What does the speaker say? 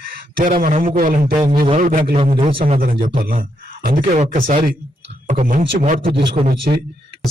తీరా మనం అమ్ముకోవాలంటే మీ వరల్డ్ బ్యాంకులో మీరు ఎవరు సమాధానం చెప్పాలన్నా? అందుకే ఒక్కసారి ఒక మంచి మార్పు తీసుకొని వచ్చి.